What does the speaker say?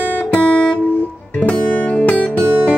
(no speech)